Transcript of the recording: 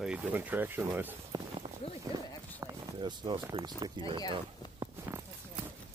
How you doing traction wise? Really good, actually. Yeah, the snow's pretty sticky right now.